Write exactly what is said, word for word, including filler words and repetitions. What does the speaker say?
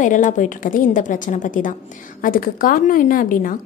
வைரலாக போயிட்டுருக்கிறது இந்த பிரச்சனை பற்றி தான். அதுக்கு காரணம் என்ன அப்படின்னா,